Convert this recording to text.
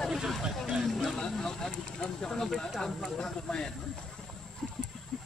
Sono pescando.